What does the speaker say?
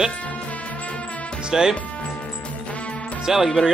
Stay. Sally, you better